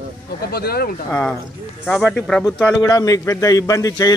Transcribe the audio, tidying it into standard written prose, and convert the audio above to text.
ఒక్క పొద్దుగానే ఉంటాం. కాబట్టి ప్రభుత్వాలు కూడా మీకు పెద్ద ఇబ్బంది చేయలేదు.